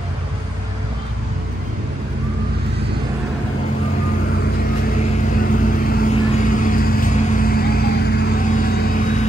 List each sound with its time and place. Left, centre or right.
4.9 s vehicle: left